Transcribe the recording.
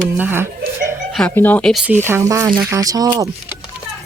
นะคะ หากพี่น้อง FC ทางบ้านนะคะ ชอบ